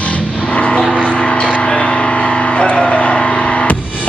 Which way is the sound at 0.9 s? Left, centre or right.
Left.